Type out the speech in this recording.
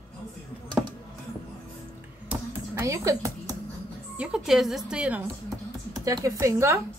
And you could taste this too, you know. Take your finger.